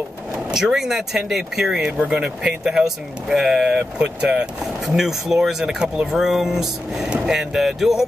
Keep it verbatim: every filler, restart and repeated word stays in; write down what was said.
During that ten day period, we're gonna paint the house and uh, put uh, new floors in a couple of rooms and uh, do a whole